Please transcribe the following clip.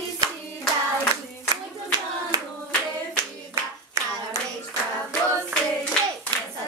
Felicidade, muitos anos de vida. Parabéns pra você nessa.